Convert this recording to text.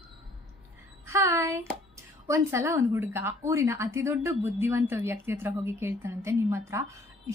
Hi. ಒಂದ್ಸಲ ಒಂದು ಹುಡುಗ ಊರಿನ ಅತಿ ದೊಡ್ಡ ಬುದ್ಧಿವಂತ ವ್ಯಕ್ತಿ ಹತ್ರ ಹೋಗಿ ಕೇಳ್ತಾನಂತೆ, ನಿಮ್ಮ ಹತ್ರ.